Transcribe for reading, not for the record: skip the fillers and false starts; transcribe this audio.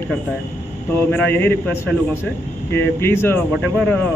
करता है। तो मेरा यही रिक्वेस्ट है लोगों से कि please what ever.